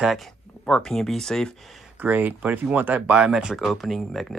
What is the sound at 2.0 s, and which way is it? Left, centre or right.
Speech, right.